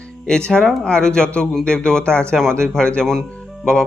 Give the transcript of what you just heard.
এছাড়াও আরও যত দেবদেবতা আছে আমাদের ঘরে, যেমন বাবা।